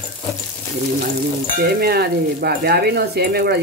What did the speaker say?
ఇది మనం సేమియా, అది బ్యాబీనో సేమియా కూడా.